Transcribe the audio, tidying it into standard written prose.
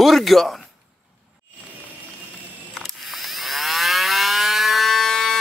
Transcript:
Burgon.